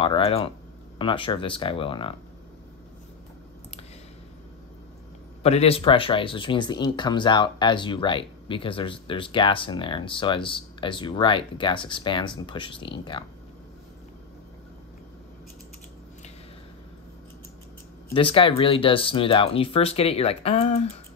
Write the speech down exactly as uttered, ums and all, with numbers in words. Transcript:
I don't, I'm not sure if this guy will or not. But it is pressurized, which means the ink comes out as you write because there's, there's gas in there. And so as, as you write, the gas expands and pushes the ink out. This guy really does smooth out. When you first get it, you're like, ah.